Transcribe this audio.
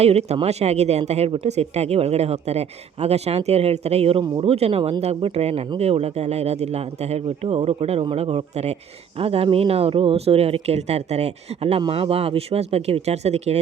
ಇವ್ರಿಗೆ ತಮಾಷೆ ಆಗಿದೆ ಅಂತ ಹೇಳ್ಬಿಟ್ಟು ಸಿಟ್ಟಾಗಿ ಒಳಗಡೆ ಹೋಗ್ತಾರೆ. ಆಗ ಶಾಂತಿಯವ್ರು ಹೇಳ್ತಾರೆ, ಇವರು ಮೂರೂ ಜನ ಒಂದಾಗ್ಬಿಟ್ರೆ ನನಗೆ ಉಳಗಾಲ ಇರೋದಿಲ್ಲ ಅಂತ ಹೇಳ್ಬಿಟ್ಟು ಅವರು ಕೂಡ ರೂಮೊಳಗೆ ಹೋಗ್ತಾರೆ. ಆಗ ಮೀನಾ ಅವರು ಸೂರ್ಯ ಅವ್ರಿಗೆ ಕೇಳ್ತಾ ಇರ್ತಾರೆ, ಅಲ್ಲ ಮಾವ ವಿಶ್ವಾಸ್ ಬಗ್ಗೆ ವಿಚಾರಿಸೋದಕ್ಕೆ.